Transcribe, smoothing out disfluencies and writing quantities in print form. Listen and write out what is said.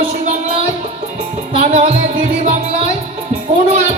বাংলায়, তা নাহলে ডিডি বাংলায় কোনো।